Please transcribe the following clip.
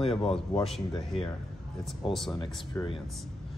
About washing the hair, it's also an experience.